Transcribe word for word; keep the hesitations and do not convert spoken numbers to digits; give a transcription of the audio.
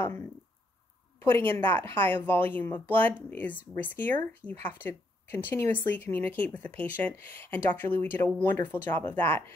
Um, putting in that high a volume of blood is riskier. You have to continuously communicate with the patient, and Doctor Louie did a wonderful job of that.